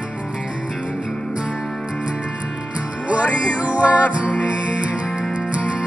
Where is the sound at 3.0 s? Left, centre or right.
Right.